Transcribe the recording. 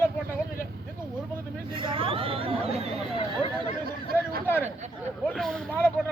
போட்டா கூட எங்க ஒரு பக்கத்து மீசை காணோம். ஒரு பக்கத்து மீசை. சரி உட்காரு. ஒண்ணு உனக்கு மாலை போட்ட.